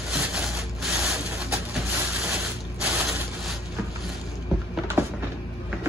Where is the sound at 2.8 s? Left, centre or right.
Centre.